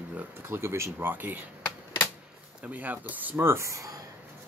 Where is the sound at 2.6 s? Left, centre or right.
Right.